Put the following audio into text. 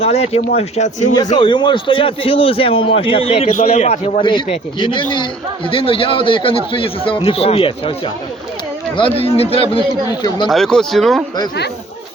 Залити можеш ще цілу І може стояти. Цілу зиму можеш І не пити, доливати води і пити. Єдина ягода, яка не псується сама Не псується, оця. Вона не треба ні цукру, нічого. Вона А в яку ціну? Та я слухаю.